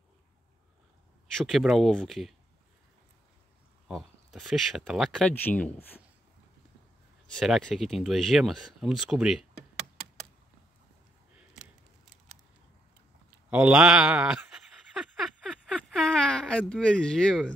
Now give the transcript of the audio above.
Deixa eu quebrar o ovo aqui. Ó, tá fechado, tá lacradinho o ovo. Será que esse aqui tem duas gemas? Vamos descobrir. Olá! Duas gemas.